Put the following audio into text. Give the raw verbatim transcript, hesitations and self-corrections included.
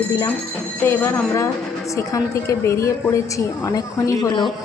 দিলাম। তো এবার আমরা সেখান থেকে বেরিয়ে পড়েছি, অনেকক্ষণই হলো।